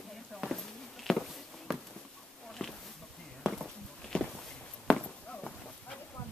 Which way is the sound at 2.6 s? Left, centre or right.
Centre.